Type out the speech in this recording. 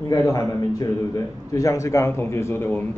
应该都还蛮明确的，对不对？就像是刚刚同学说的，我们。